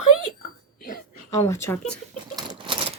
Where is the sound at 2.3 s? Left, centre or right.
Centre.